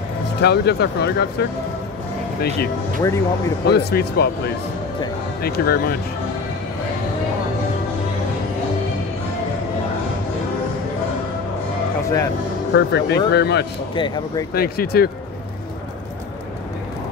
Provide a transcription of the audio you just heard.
Mr. Tyler, would you have that for autograph, sir? Thank you. Where do you want me to put it? On the sweet spot, please. Okay. Thank you very much. How's that? Perfect. Thank you very much. Okay, have a great day. Thanks, you too.